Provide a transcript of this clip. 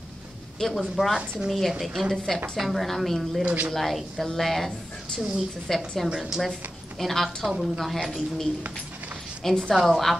It was brought to me at the end of September, and I mean literally like the last 2 weeks of September. In October, we're gonna have these meetings. And so I